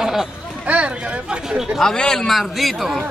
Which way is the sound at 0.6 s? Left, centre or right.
Right.